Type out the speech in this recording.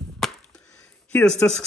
Hier ist das